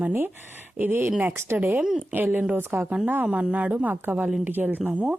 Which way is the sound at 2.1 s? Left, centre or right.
Right.